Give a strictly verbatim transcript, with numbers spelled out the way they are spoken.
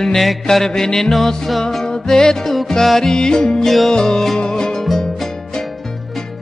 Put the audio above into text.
Néctar venenoso de tu cariño.